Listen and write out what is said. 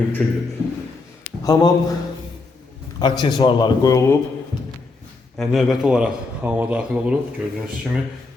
Mümkündür. Hamam aksesuarları qoyulub. Yəni, növbəti olaraq hamama daxil oluruq. Gördüyünüz kimi.